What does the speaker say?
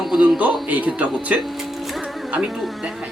পর্যন্ত এই ক্ষেত্রটা হচ্ছে। আমি একটু দেখাই।